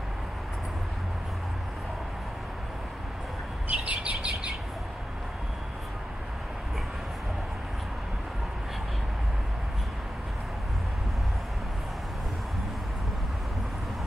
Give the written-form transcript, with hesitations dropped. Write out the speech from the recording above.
(no speech)